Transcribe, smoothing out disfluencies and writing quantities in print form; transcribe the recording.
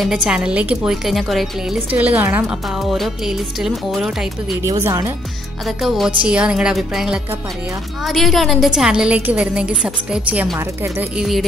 എന്റെ ചാനലിലേക്ക് പോയി കഴിഞ്ഞാൽ കുറേ പ്ലേലിസ്റ്റുകൾ കാണാം. അപ്പോൾ ആ ഓരോ പ്ലേലിസ്റ്റിലും ഓരോ ടൈപ്പ് വീഡിയോസാണ്. അതൊക്കെ വാച്ച് ചെയ്യുക, നിങ്ങളുടെ അഭിപ്രായങ്ങളൊക്കെ പറയുക. ആദ്യമായിട്ടാണ് എന്റെ ചാനലിലേക്ക് വരുന്നതെങ്കിൽ സബ്സ്ക്രൈബ് ചെയ്യാൻ മറക്കരുത്. ഈ വീഡിയോ